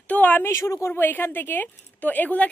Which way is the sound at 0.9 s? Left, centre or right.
Left.